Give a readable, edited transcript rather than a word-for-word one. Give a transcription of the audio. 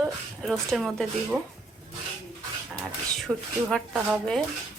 রোস্টের মধ্যে দিব। আর শুটকি ভর্তা হবে।